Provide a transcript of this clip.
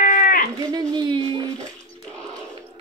You're gonna need.